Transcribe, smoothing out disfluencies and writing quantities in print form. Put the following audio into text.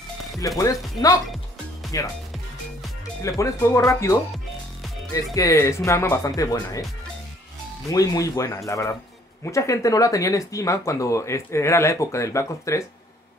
Si le pones... ¡No! Mierda. Si le pones fuego rápido, es que es un arma bastante buena, ¿eh? Muy, muy buena, la verdad. Mucha gente no la tenía en estima cuando era la época del Black Ops 3.